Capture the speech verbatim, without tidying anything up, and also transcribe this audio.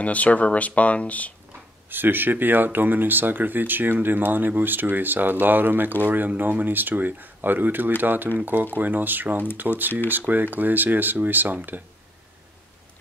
And the server responds, Suscipiat Dominus sacrificium de manibus tuis, ad laudem et gloriam nominis tui, ad utilitatem quoque nostram totiusque Ecclesiae sui sanctae.